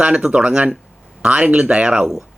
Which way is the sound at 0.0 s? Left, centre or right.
Right.